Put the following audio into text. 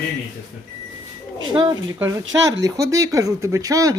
Чарлі, кажу, Чарлі, ходи, кажу тебе, Чарлі.